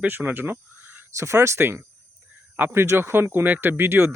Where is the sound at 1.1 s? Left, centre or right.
Right.